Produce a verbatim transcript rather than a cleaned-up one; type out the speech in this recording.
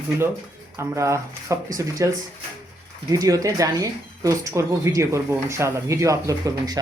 এগুলো আমরা সব কিছু ডিটেলস ভিডিওতে জানিয়ে পোস্ট করব, ভিডিও করব ইনশাআল্লাহ, ভিডিও আপলোড করবো ইনশাআল্লাহ।